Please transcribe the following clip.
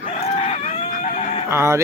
আর।